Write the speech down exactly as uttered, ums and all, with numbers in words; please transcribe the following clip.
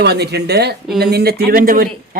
വന്നിട്ടുണ്ട്. പിന്നെ നിന്റെ തിരുവനന്തപുരം.